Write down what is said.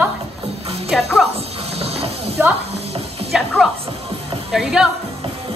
Jab, cross. Duck, jab, cross. There you go.